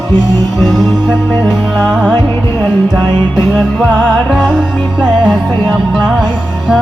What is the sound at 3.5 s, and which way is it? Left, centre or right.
Music, centre.